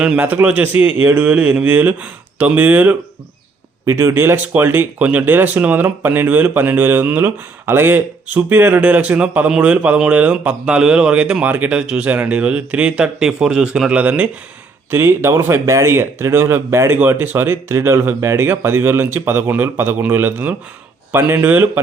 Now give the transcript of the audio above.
మెతకలు వచ్చేసి 7,000, 8,000, 9,000. ఇటు deluxe quality కొంచెం డీలక్స్ ఉన్న మాత్రం 12,000, 12,500. అలాగే సుపీరియర్ డీలక్స్ ఉన్న 13,000, 13,500, 14,000 వరకు అయితే మార్కెట్ అయితే చూశానండి ఈరోజు. 334 చూసుకున్నట్లయితే 355 బ్యాడిగి, 355 బ్యాడిగి కాబట్టి, సారీ, 355 బ్యాడిగి 10,000 నుంచి 11,000, 11,500, 12,000.